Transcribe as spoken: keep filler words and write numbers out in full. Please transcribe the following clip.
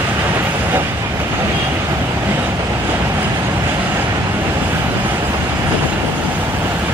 (no speech)